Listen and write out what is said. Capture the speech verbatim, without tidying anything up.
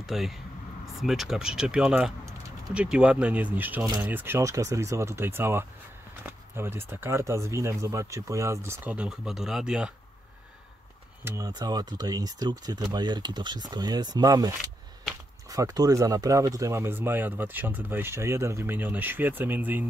Tutaj smyczka przyczepiona. Kluczyki ładne, niezniszczone. Jest książka serwisowa tutaj cała. Nawet jest ta karta z winem, zobaczcie, pojazdu z kodem chyba do radia. Cała tutaj instrukcja, te bajerki, to wszystko jest. Mamy faktury za naprawy, tutaj mamy z maja dwa tysiące dwudziestego pierwszego, wymienione świece między innymi.